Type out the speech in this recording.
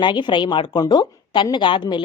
ಚೆನ್ನಾಗಿ ಫ್ರೈ ಮಾಡಿಕೊಂಡು ತಣ್ಣಗಾದ್ಮೇಲೆ.